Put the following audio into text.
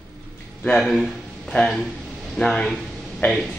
11, 10, 9, 8.